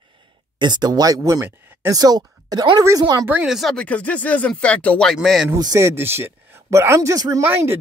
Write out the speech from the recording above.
It's the white women. And so the only reason why I'm bringing this up, because this is in fact a white man who said this shit. But I'm just reminded.